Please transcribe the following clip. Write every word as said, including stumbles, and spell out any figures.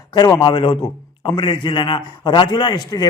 કરવામાં આવેલું હતું. અમરેલી જિલ્લાના રાજુલા એસટી.